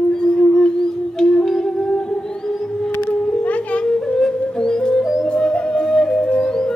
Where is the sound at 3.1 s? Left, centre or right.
Left.